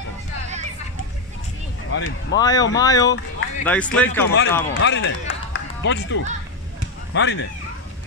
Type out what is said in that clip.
Marin. Majo, Majo, da ih slikamo tamo. Marine, dođi tu. Marine.